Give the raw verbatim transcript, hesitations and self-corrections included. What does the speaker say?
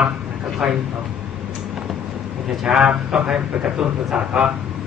ค่อยๆเอา ช้าๆต้องให้ไปกระตุ้นประสาทเขา